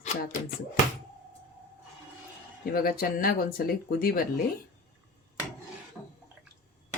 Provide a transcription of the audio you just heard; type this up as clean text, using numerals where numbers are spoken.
ಸಾಕನ್ಸುತ್ತೆ. ಇವಾಗ ಚೆನ್ನಾಗಿ ಒಂದ್ಸಲ ಕುದಿ ಬರಲಿ.